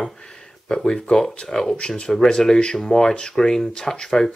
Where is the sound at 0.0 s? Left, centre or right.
Centre.